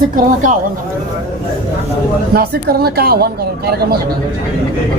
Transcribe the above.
नाशिककरांना काय आव्हान करणार? नाशिककरांना काय आव्हान करणार कार्यक्रमासाठी?